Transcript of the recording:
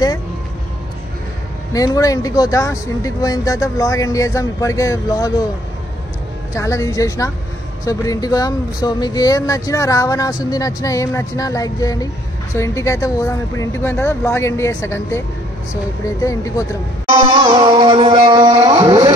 నేను కూడా ఇంటికి పోతా. ఇంటికి పోయిన తర్వాత వ్లాగ్ ఎండ్ చేద్దాం. ఇప్పటికే వ్లాగ్ చాలా తీసేసిన. సో ఇప్పుడు ఇంటికి పోదాం. సో మీకు ఏం నచ్చినా, రావణాసుంది నచ్చినా, ఏం నచ్చినా లైక్ చేయండి. సో ఇంటికి అయితే పోదాం. ఇప్పుడు ఇంటికి పోయిన తర్వాత వ్లాగ్ ఎండ్ చేస్తాను అంతే. సో ఇప్పుడైతే ఇంటికి పోతున్నాం.